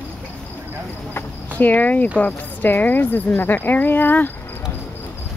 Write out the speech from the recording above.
Here you go upstairs is another area.